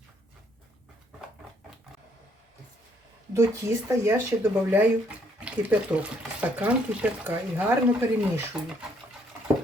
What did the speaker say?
До тіста я ще додаю кип'яток, стакан кип'ятка і гарно перемішую.